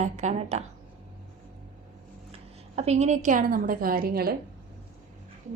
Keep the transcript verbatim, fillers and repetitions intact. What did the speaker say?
ബ്ലാക്കാണ് കേട്ടോ. അപ്പോൾ ഇങ്ങനെയൊക്കെയാണ് നമ്മുടെ കാര്യങ്ങൾ.